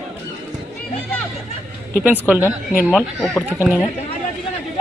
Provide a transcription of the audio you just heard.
Defence করলেন নির্মল ওপর থেকে নেমে।